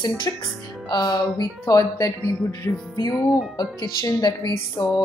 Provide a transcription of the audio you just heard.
And tricks. We thought that we would review a kitchen that we saw.